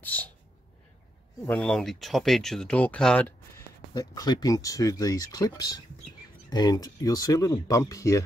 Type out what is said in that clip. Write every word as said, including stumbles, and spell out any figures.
Run along the top edge of the door card that clip into these clips, and you'll see a little bump here.